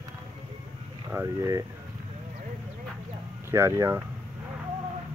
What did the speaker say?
और ये क्यारियाँ।